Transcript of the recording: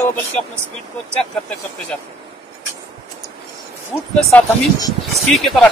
हुए बल्कि अपने स्पीड को चेक करते करते जाते हैं। बूट के साथ हम स्की की तरह।